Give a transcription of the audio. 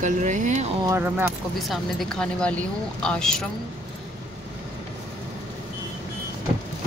निकल रहे हैं और मैं आपको भी सामने दिखाने वाली हूँ आश्रम।